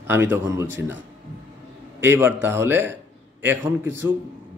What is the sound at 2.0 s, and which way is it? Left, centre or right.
Speech, centre.